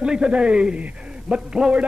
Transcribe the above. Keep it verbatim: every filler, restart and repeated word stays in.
Today. But glory to